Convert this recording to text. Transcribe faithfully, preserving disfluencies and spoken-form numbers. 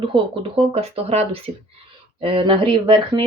Духовку. Духовка сто градусів. Нагрів верх-низ.